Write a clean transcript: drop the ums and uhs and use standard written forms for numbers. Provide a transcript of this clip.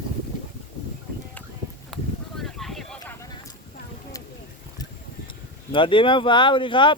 สวัสดีแม่ฟ้าสวัสดีครับ